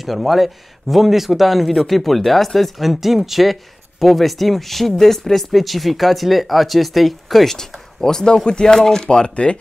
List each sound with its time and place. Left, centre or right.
0.0 s speech: centre
2.8 s speech: centre
8.0 s speech: left